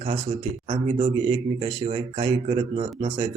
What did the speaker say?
खास होते. आम्ही दोघे एकमेकांशिवाय काही करत नसायचो.